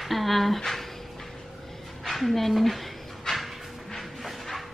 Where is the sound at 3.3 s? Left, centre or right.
Left.